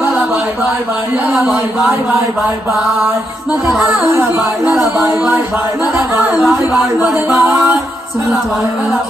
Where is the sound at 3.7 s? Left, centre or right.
Centre.